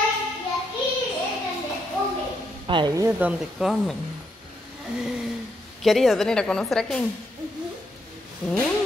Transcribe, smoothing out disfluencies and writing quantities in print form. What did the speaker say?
Y aquí es donde comen. Ahí es donde comen. ¿Querías venir a conocer aquí?